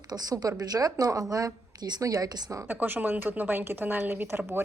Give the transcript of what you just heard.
Тобто супер бюджетно, але дійсно якісно. Також у мене тут новенький тональний від Arboreal.